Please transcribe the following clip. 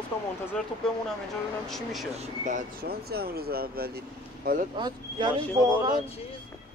گفتم منتظر تو بمونم اینجا ببینم چی می‌شه. بد شانسی هم روز اولی. حالا یعنی واقعا چیز؟